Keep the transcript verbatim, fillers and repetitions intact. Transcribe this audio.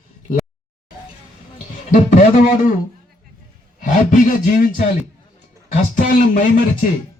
అంటే పేదవాడు హ్యాపీగా జీవించాలి, కష్టాలను మైమరిచి.